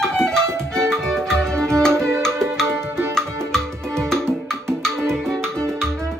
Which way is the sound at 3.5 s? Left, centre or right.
Centre.